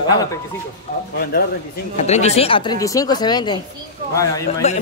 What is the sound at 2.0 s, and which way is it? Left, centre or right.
Speech, left.